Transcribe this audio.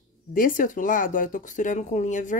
Desse outro lado, ó, eu tô costurando com linha vermelha.